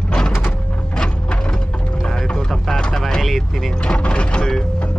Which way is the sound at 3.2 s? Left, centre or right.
Centre.